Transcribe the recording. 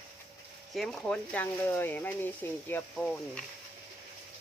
เข้มข้นจังเลย ไม่มีสิ่งเจือปน